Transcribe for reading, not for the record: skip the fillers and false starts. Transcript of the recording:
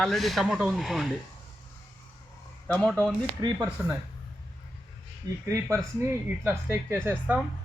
Already tomato ఉంది చూడండి, tomato ఉంది, క్రీపర్స్ ఉన్నాయి. ఈ క్రీపర్స్ని ఇట్లా స్టేక్ చేసేస్తాం.